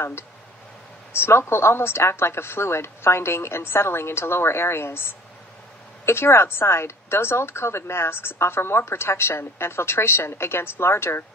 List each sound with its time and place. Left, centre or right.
1.2 s speech: left